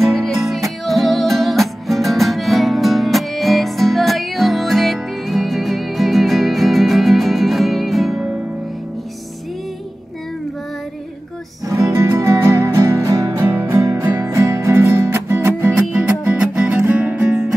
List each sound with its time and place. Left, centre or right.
0.0 s music: centre
11.6 s music: right
13.4 s music: right
14.1 s music: right
15.7 s music: centre